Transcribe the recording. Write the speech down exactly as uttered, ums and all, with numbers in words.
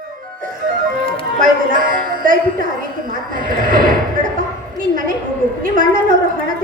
ಮೈದುನ, ದಯವಿಟ್ಟು ಆ ರೀತಿ ಮಾತನಾಡ್ಬೇಡ. ನೋಡಪ್ಪ, ನಿನ್ ಮನೆಗೆ ಹೋಗು. ನಿಮ್ಮ ಅಣ್ಣನವರು ಹಣ.